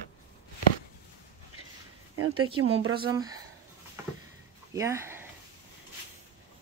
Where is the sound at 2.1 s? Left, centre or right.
Right.